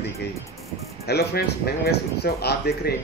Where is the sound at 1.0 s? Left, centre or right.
Left.